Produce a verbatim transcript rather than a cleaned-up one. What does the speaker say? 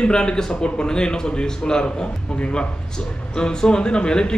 பிராண்டுக்கு support பண்ணுங்கள், இன்னும் கொஞ்சம் யூஸ்ஃபுல்லாக இருக்கும். ஓகேங்களா? ஸோ ஸோ வந்து நம்ம எலக்ட்ரிக்.